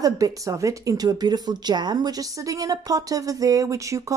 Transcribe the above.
Other bits of it into a beautiful jam, which is sitting in a pot over there, which you